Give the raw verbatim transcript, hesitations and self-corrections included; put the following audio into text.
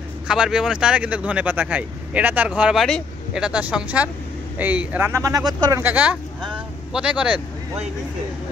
খাবার প্রিয় মানুষ, তারা কিন্তু ধনে পাতা খায়। এটা তার ঘর বাড়ি, এটা তার সংসার। এই রান্না বান্না করতে করবেন কাকা? হ্যাঁ। কোথায় করেন? ওই নিচে।